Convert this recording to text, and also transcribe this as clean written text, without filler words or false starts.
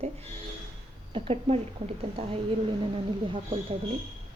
Cut ಮಾಡಿ ಇಟ್ಕೊಂಡಿದ್ದಂತಹ ಈರುಳ್ಳಿನ ನಾನಿಲ್ಲಿ ಹಾಕ್ಕೊಳ್ತಾ ಇದ್ದೀನಿ.